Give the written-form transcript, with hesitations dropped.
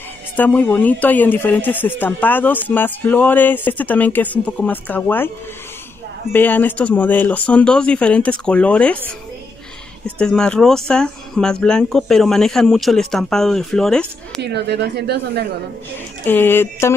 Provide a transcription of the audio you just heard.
Está muy bonito, hay en diferentes estampados, más flores. Este también que es un poco más kawaii. Vean estos modelos, son dos diferentes colores. Este es más rosa, más blanco, pero manejan mucho el estampado de flores. Sí, los de 200 son de algodón. También.